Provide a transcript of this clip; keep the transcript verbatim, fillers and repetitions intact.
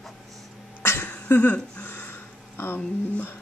um.